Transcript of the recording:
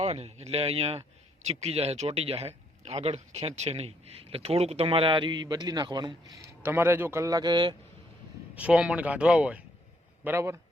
આવે ને એટલે અહીંયા ચીપકી જાય, ચોંટી જાય, આગળ ખેંચશે નહીં. એટલે થોડુંક તમારે આ બદલી નાખવાનું. તમારે જો કલાકે 100 મણ કાઢવા હોય, બરાબર.